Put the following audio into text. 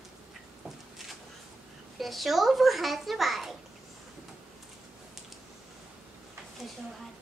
The shovel has arrived. The show has.